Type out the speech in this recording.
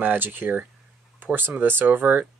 Magic here. Pour some of this over it.